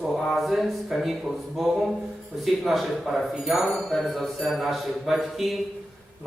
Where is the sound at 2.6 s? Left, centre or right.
Centre.